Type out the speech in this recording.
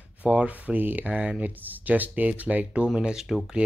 for free, and it just takes like 2 minutes to create.